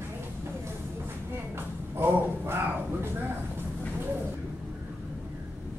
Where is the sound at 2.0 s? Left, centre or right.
Right.